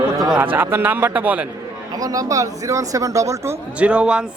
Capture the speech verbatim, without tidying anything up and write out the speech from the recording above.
করতে পারবে। আচ্ছা, আপনার নাম্বারটা বলেন। আমার number zero one seven double two zero one.